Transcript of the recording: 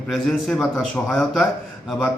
প্রেজেন্সে বা তার সহায়তায় বা।